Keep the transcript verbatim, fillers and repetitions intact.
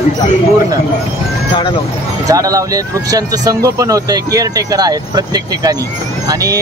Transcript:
पूर्ण झाडं लावले झाडं लावलेत, वृक्षांचं संगोपन होतंय, केअरटेकर आहेत प्रत्येक ठिकाणी आणि.